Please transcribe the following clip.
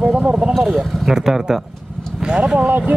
നിർത്താം നിർത്താം. നേരെ പൊള്ളാച്ചി.